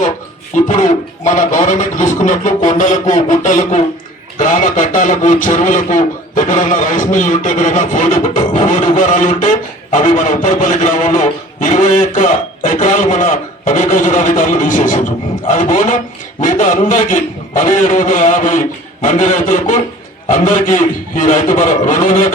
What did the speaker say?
ఇప్పుడు మన గవర్నమెంట్ తీసుకున్నట్లు కొండలకు, గుట్టలకు, గ్రామ కట్టాలకు, చెరువులకు ఎక్కడన్నా రైస్ మిల్లు ఉంటే, ఎక్కడన్నా 4 ఎకరాలు ఉంటే అవి మన ఉప్పరపల్లి గ్రామంలో 21 ఎకరాలు మన అగ్రికల్చర్ అధికారులు తీసేసారు. అది పోను మిగతా అందరికీ 1750 మంది రైతులకు అందరికీ ఈ రైతు 200.